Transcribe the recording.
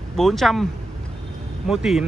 400 1 tỷ.